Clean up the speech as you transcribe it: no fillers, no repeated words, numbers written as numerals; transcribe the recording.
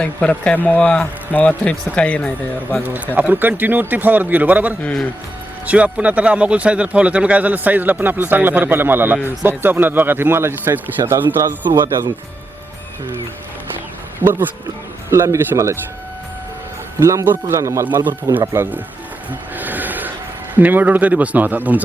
परत काय मवा मवा थ्रिप्स काही नाही त्याच्यावर बागेवरती आता. आपण कंटिन्यू ती फवारत गेलो, बरोबर? शिवाय आपण आता रामागोल्ड साईज जर फवारलं, त्यामुळे काय झालं, साईजला पण आपला चांगला फरक पडला मालाला. बघतो आपण आता, बघा ते मालाची साईज कशी आहे आता. अजून तर अजून सुरुवात आहे अजून. भरपूर लांबी कशी मालाची, लांब भरपूर जाणार माल, माल भरपूर होणार आपला अजून. निमेटोड कधी बसणार होता तुमचा?